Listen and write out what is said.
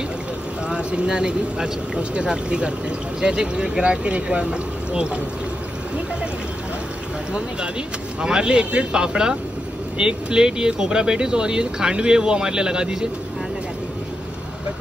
सिंगदाने की। अच्छा। उसके साथ भी करते हैं, जैसे ग्राहक की रिक्वायरमेंट। ओके। दादी हमारे लिए एक प्लेट फाफड़ा, एक प्लेट ये खोपरा पेटीज और ये खांडवी है वो हमारे लिए लगा दीजिए। हाँ, लगा दीजिए।